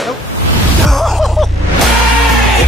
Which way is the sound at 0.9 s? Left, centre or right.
Centre.